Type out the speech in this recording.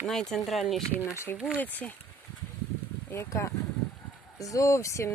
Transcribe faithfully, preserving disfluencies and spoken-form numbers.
Найцентральнішій нашій вулиці, яка зовсім.